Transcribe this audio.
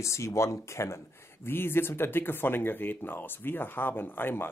C1 kennen. Wie sieht es mit der Dicke von den Geräten aus? Wir haben einmal